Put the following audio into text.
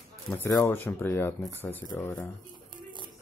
Материал очень приятный, кстати говоря.